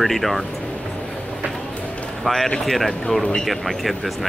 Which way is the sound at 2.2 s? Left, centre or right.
Centre.